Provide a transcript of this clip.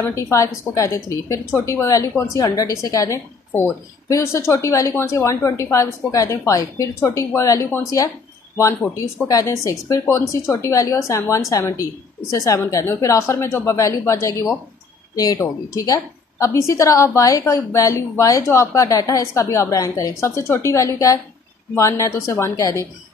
75, इसको कह दें 3। फिर छोटी वैल्यू कौन सी 100, इसे कह दें 4। फिर उससे छोटी वैल्यू कौन सी 125, उसको कह दें 5। फिर छोटी वैल्यू कौन सी है 140, उसको कह दें 6। फिर कौन सी छोटी वैल्यू है 170, इसे 7 कह दें। और फिर आखिर में जो वैल्यू बच जाएगी वो 8 होगी, ठीक है। अब इसी तरह आप y का वैल्यू, y जो आपका डाटा है इसका भी आप रैंक करें। सबसे छोटी वैल्यू क्या है 1 है, तो उसे 1 कह दें।